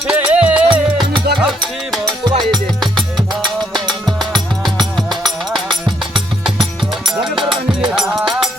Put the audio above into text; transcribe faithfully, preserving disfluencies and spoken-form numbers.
ভাবছি বসে ভাবনা।